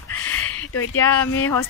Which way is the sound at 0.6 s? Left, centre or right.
Left.